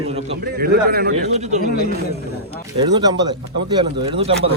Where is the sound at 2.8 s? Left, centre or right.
Centre.